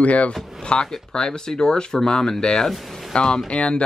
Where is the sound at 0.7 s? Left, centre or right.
Left.